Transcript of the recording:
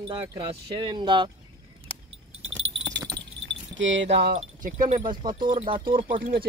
دا کراس شوی هم ده کې دا چې کومې بس په تور دا تور پټونه چې.